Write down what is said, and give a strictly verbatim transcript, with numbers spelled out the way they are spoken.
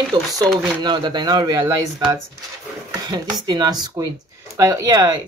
Of solving now that I now realize that this thing has squid. But yeah.